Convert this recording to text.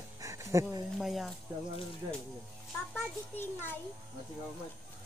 Uy, mayat. Papa, di tingay.